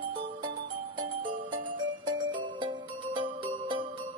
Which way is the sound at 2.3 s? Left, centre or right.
Right.